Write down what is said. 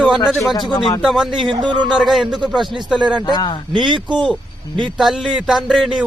అన్నది మంచిగుంది. ఇంతమంది హిందువులు ఉన్నారుగా, ఎందుకు ప్రశ్నిస్తలేరంటే నీకు నీ తల్లి తండ్రి నీ